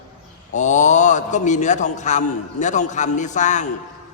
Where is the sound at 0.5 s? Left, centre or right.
Left.